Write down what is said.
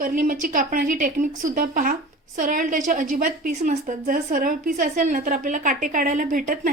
करली मच्छी कापण्याची टेक्निकसुद्धा पहा. सरळ त्याच्या अजिबात पीस नसतात. जर सरळ पीस असेल ना तर आपल्याला काटे काढायला भेटत नाही.